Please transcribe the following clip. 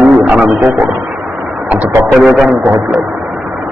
అని అనుకోకూడదు. అంత తప్పదే కానీ ఇంకొకటి లేదు.